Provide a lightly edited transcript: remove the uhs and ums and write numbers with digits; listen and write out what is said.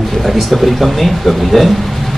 Je takisto prítomný. Dobrý deň.